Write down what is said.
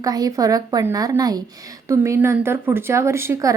काही फरक पडणार नाही. तुम्ही नंतर पुढच्या वर्षी करा.